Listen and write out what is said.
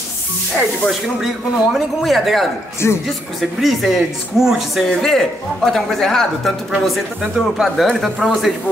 É, tipo, acho que não briga com homem nem com mulher, tá ligado? Sim. Você briga, você discute, você vê, ó, tem uma coisa errada, tanto pra você, tanto pra Dani, tanto pra você, tipo,